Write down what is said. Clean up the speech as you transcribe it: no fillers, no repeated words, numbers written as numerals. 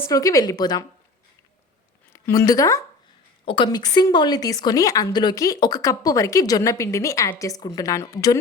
లోకి వెళ్ళిపోదాం. ముందుగా ఒక మిక్సింగ్ బౌల్ని తీసుకొని అందులోకి ఒక కప్పు వరకు జొన్న పిండిని యాడ్ చేసుకుంటున్నాను. జొన్న